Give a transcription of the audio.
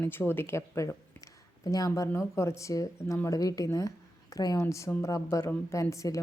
ചോദിക്കുക എപ്പോഴും. അപ്പം ഞാൻ പറഞ്ഞു കുറച്ച് നമ്മുടെ വീട്ടിൽ നിന്ന് ക്രയോൺസും റബ്ബറും പെൻസിലും.